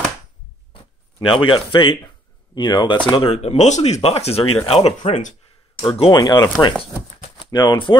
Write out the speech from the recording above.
Now we got Fate. You know, that's another... Most of these boxes are either out of print or going out of print. Now, unfortunately,